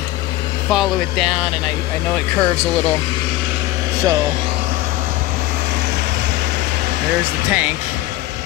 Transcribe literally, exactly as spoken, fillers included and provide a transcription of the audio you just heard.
Follow it down, and I, I know it curves a little. So there's the tank.